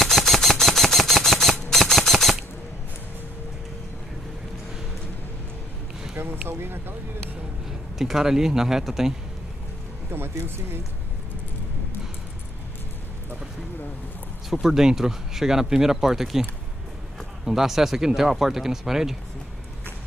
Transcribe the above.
Tem que avançar alguém naquela direção. Tem cara ali, na reta tem. Então, mas tem o cimento. Dá pra segurar. Né? Se for por dentro, chegar na primeira porta aqui. Não dá acesso aqui? Não tem uma porta aqui nessa parede? Sim.